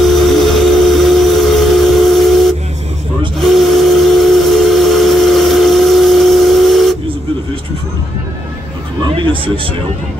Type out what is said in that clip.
The first. Here's a bit of history for you. The Columbia set sail from